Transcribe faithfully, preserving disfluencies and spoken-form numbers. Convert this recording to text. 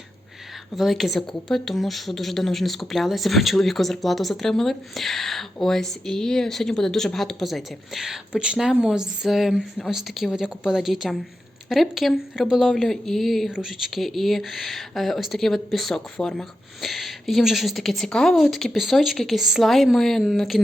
Великі закупи, тому що дуже давно вже не скуплялися, бо чоловіку зарплату затримали. Ось, і сьогодні буде дуже багато позицій. Почнемо з ось такі от я купила дітям рибки, риболовлю і ігрушечки, і ось такий от пісок в формах. Їм вже щось таке цікаве, такі пісочки, якісь слайми, які